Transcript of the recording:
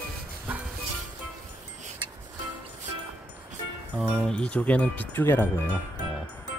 이 조개는 빛조개라고 해요.